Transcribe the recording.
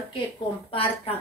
Que compartan.